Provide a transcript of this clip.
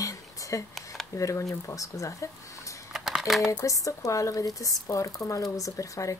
Mi vergogno un po', scusate. E questo qua lo vedete sporco, ma lo uso per fare